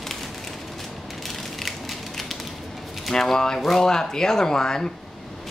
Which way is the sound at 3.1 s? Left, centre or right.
Centre.